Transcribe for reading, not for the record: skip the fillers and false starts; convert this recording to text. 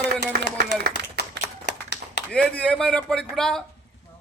నరేంద్ర మోడీ గారికి. ఏది ఏమైనప్పటికీ కూడా.